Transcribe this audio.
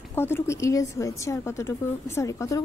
কতটুকু ইরেজ হয়েছে আর কতটুকু, সরি, কতটুকু।